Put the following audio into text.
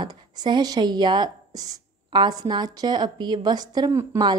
सह शय्या आसनाच्च अपि वस्त्रमाला।